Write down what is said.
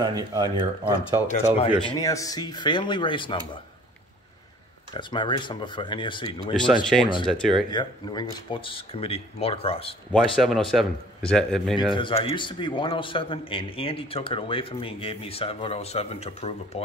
On your arm, tell the That's my viewers. NESC family race number. That's my race number for NESC. New England Your son Shane runs that too, right? Yep, New England Sports Committee motocross. Why 707? Is that it mean? Because I used to be 107, and Andy took it away from me and gave me 707 to prove a point.